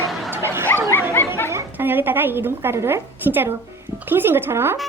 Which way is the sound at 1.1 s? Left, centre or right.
Left.